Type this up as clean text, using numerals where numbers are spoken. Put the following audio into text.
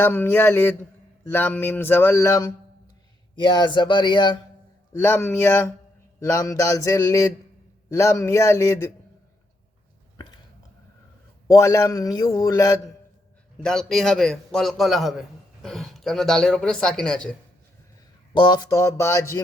লাম ইয়ালিদ, লাম মিম জাবার লাম, ইয়া জাবার ইয়া, লাম ইয়া, লাম দাল জের লিদ, লাম ইয়ালিদ। ওয়ালাম ইউলাদ, দাল কি হবে? কলকলা হবে, কেন দালের উপরে সাকিন আছে। কফ ত বা জিম।